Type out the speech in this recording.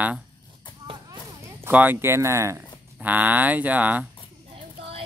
Coi Ken nè. Thái sao hả?